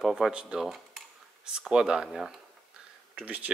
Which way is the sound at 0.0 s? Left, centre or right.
Centre.